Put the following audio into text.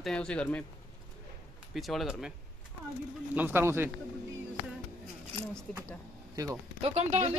हैं उसी घर में, पीछे वाले घर में। नमस्कार मौसी। नमस्ते बेटा। ठीक हो? तो कम तो।